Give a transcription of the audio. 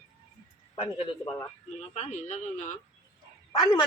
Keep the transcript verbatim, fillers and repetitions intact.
পানি খেলে তো ভালো। পানি লাগে না। পানি।